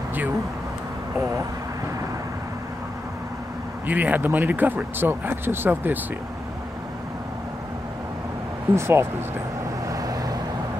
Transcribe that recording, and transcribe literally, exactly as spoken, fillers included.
You or you didn't have the money to cover it. So ask yourself this here. Whose fault is that?